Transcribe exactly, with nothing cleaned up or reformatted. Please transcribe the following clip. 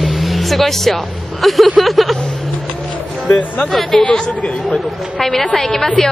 すごいっしょ。で、なんか行動してる時にいっぱい撮った。はい、皆さん行きますよ。